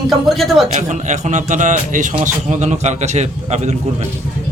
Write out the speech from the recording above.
Income করে খেতে পারছি না। এখন আপনারা এই সমস্যার সমাধান কার কাছে আবেদন করবেন?